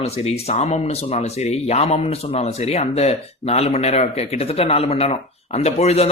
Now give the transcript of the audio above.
சரி, சாமம்னு சொன்னாலும் சரி, யாமம்னு சொன்னாலும் சரி, அந்த 4 மணி நேரம், கிட்டத்தட்ட 4 மணி நேரம் அந்த பொழுதை.